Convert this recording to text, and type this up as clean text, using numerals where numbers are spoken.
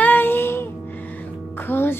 Cause